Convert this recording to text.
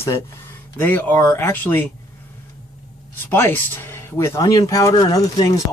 That they are actually spiced with onion powder and other things.